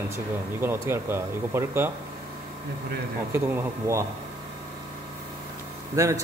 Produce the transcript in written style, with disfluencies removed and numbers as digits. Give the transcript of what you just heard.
지금 이건 어떻게 할 거야? 이거 버릴 거야? 네, 버려야 돼요. 걔도 하고 모아. 그 다음에.